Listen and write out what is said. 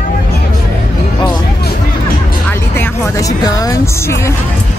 Ó, ali tem a roda gigante.